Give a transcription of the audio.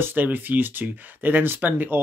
They refuse to. They then spend it all.